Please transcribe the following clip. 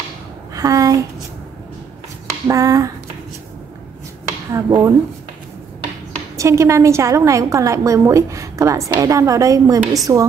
2, 3 và 4. Trên kim đan bên trái lúc này cũng còn lại 10 mũi, các bạn sẽ đan vào đây 10 mũi xuống.